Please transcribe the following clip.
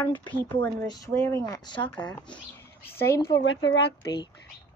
People and swearing at soccer. Same for Ripper Rugby.